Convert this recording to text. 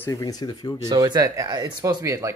See if we can see the fuel gauge. So it's supposed to be at like